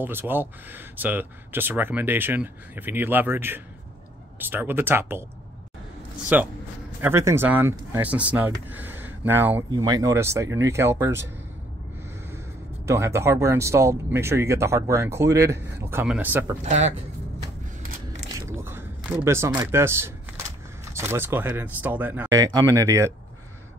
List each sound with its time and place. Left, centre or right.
0.0 s speech: centre
6.2 s speech: centre
12.8 s speech: centre
16.6 s speech: right
17.8 s mechanisms: right
18.6 s a sound: centre
19.2 s speech: centre